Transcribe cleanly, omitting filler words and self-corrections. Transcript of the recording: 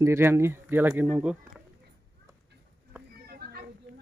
Sendirian nih, dia lagi nunggu.